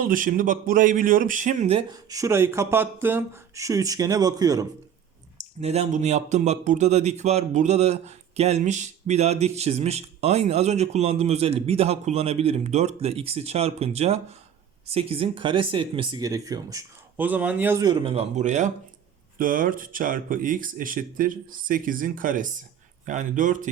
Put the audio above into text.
Oldu şimdi? Bak burayı biliyorum. Şimdi şurayı kapattım. Şu üçgene bakıyorum. Neden bunu yaptım? Bak burada da dik var. Burada da gelmiş bir daha dik çizmiş. Aynı az önce kullandığım özelliği bir daha kullanabilirim. 4 ile x'i çarpınca 8'in karesi etmesi gerekiyormuş. O zaman yazıyorum hemen buraya. 4 çarpı x eşittir 8'in karesi. Yani 4.